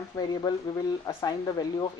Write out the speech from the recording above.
Variable we will assign the value of.